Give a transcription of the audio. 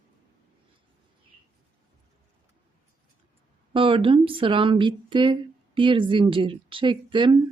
Ördüm, sıram bitti. Bir zincir çektim.